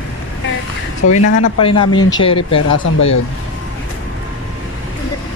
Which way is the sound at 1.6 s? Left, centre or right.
Centre.